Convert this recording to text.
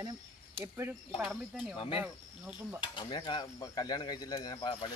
എപ്പോഴും ഈ പറമ്പിൽ തന്നെ ഉണ്ടാവും നോക്കുമ്പോ. അമ്മയെ കല്യാണം കഴിച്ചില്ല ഞാൻ പള്ളി.